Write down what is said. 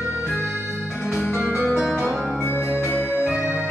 (no speech)